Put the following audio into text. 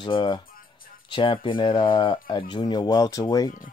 A champion at junior welterweight.